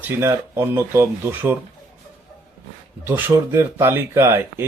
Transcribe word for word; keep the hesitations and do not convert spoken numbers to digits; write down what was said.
হাসিনার অন্যতম দোসর। দোসরদের তালিকায়।